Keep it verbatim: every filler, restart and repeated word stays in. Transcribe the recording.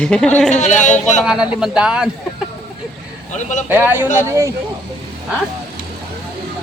Kaya ko na nga ng limandaan. Kaya ayun na din eh. Ha?